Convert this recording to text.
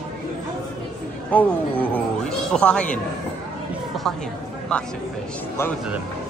Oh, he's flying. He's flying. Massive fish. Loads of them.